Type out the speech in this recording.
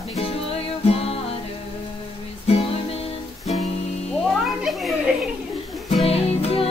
Make sure your water is warm and clean. Warm and clean. Place your